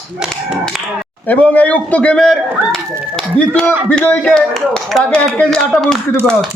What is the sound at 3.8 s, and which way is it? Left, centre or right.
Speech, centre.